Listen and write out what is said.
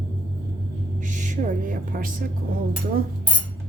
Şöyle yaparsak oldu.